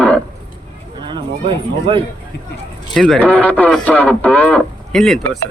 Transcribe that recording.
ಹಿಂದೆ ಬರ್ರಿ. ತೀವ್ರತೆ ಹೆಚ್ಚಾಗುತ್ತೆ. ಹಿಂದ್ಲಿಂದ ತೋರ್ಸ.